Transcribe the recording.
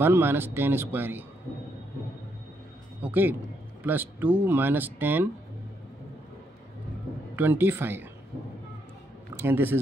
1 minus tan square A, okay, plus 2 minus tan 25, and this is.